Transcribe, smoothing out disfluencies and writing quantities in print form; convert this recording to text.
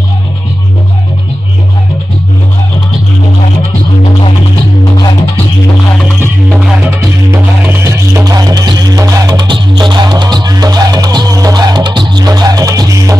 (no speech)